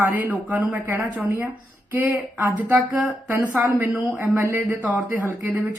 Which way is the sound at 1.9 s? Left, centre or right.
Right.